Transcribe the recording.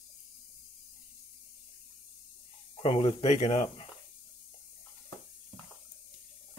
Crumble this bacon up.